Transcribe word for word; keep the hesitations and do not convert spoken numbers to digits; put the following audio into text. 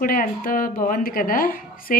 కూడా ఎంత బాగుంది కదా. సేమ్.